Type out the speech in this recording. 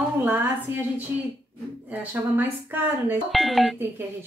Lá, assim, a gente achava mais caro, né? Outro item que a gente